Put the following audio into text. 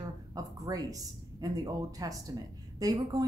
Of grace in the Old Testament. They were going